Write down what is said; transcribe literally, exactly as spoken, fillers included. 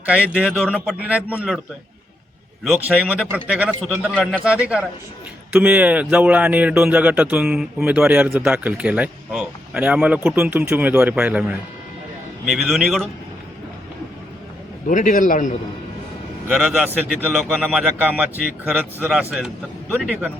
काही ध्येय धोरणं पटली नाहीत म्हणून लढतोय. लोकशाहीमध्ये प्रत्येकाला स्वतंत्र लढण्याचा अधिकार आहे. तुम्ही जवळा आणि डोंजा गटातून उमेदवारी अर्ज दाखल केलाय. हो. आणि आम्हाला कुठून तुमची उमेदवारी पाहायला मिळेल? मे बी दोन्हीकडून. दोन्ही ठिकाणी लढणार तुम्ही? गरज असेल तिथल्या लोकांना माझ्या कामाची खरंच जर असेल तर दोन्ही ठिकाणी.